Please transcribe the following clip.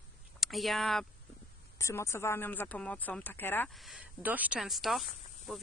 Ja przymocowałam ją za pomocą takera dość często, bo